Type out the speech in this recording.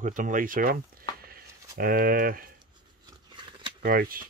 With them later on. Right.